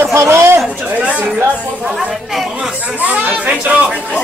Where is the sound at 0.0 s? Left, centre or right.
Right.